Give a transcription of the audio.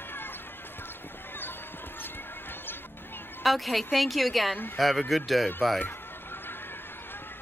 Okay, thank you again. Have a good day. Bye.